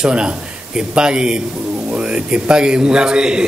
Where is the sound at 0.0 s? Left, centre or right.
Centre.